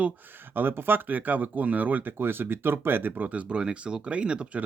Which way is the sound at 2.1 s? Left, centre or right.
Right.